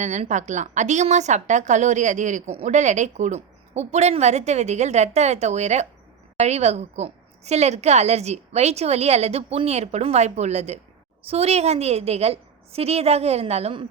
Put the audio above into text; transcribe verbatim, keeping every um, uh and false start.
என்னென்னு பார்க்கலாம். அதிகமாக சாப்பிட்டா கலோரி அதிகரிக்கும், உடல் எடை கூடும். உப்புடன் வறுத்த விதைகள் இரத்த அழுத்த உயர வழிவகுக்கும். சிலருக்கு அலர்ஜி, வயிற்று வலி அல்லது புண் ஏற்படும் வாய்ப்பு உள்ளது. சூரியகாந்தி விதைகள் சிறியதாக இருந்தாலும்.